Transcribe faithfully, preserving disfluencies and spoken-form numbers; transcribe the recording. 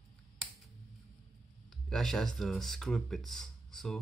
It actually has the screw bits, so.